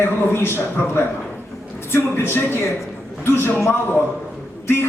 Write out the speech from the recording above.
Найголовніша проблема. В цьому бюджеті дуже мало тих,